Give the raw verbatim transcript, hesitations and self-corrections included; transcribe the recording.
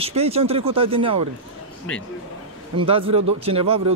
Și pe aici am trecut adineauri. Bine. Îmi dați vreo, cineva vreo